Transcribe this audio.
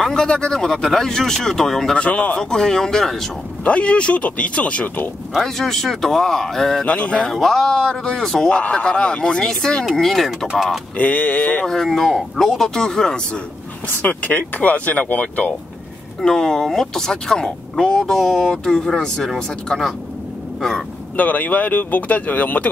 漫画だけでもだって雷獣シュート読んでなかった。続編読んでないでしょ。雷獣シュートっていつのシュート？雷獣シュートは何編？ワールドユース終わってからもう2002年とか、その辺のロードトゥフランス。すげえ詳しいなこの人。のもっと先かも。ロードトゥフランスよりも先かな。うん。だからいわゆる僕たち、てか。